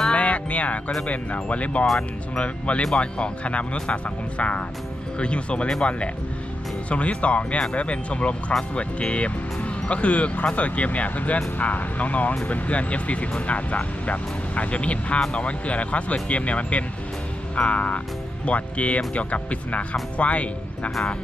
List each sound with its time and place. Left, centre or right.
0.1 s music: left
1.0 s speech: left